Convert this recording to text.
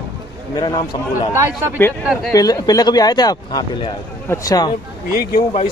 मेरा नाम शंभूलाल। पहले कभी आए थे आप? हाँ, पहले आए थे। अच्छा। ये गेहूँ 22।